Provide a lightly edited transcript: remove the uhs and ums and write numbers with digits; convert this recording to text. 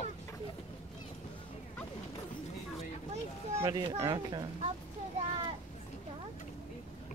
What do you, okay. Up to that stuff.